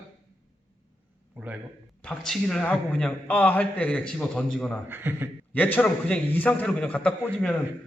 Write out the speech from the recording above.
몰라 이거? 박치기를 하고 그냥 아 할 때 그냥 집어 던지거나 얘처럼 그냥 이 상태로 그냥 갖다 꽂으면은.